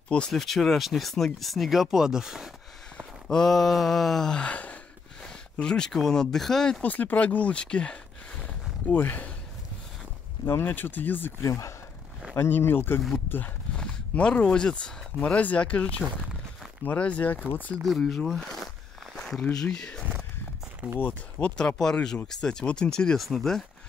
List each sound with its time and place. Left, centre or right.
0.3 s speech: centre
3.3 s speech: centre
6.9 s speech: centre
8.9 s speech: left
10.4 s speech: left
11.4 s speech: left
12.4 s speech: left
13.7 s speech: centre
17.8 s speech: centre
19.1 s a sound: centre
19.5 s speech: centre
21.0 s speech: centre